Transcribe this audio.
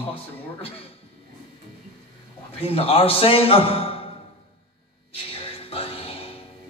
Awesome work. Pain the arsene. Cheers, buddy.